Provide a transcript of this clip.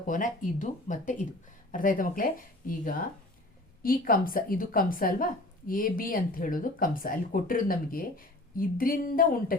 ಕೋನ ಇದು ಮತ್ತೆ ಇದು. ಅರ್ಥ ಆಯ್ತಾ ಮಕ್ಕಳೇ? ಈಗ ಈ ಕಂಸ, ಇದು ಕಂಸ ಅಲ್ವಾ? AB ಅಂತ ಹೇಳೋದು ಕಂಸ. ಅಲ್ಲಿ ಕೊಟ್ಟಿರೋದು ನಮಗೆ ಇದರಿಂದ ಉಂಟ.